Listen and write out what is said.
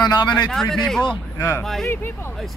Nominate three people? Yeah. Three people.